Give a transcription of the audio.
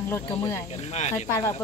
รถก็เมื่อย ค่อยปานว่า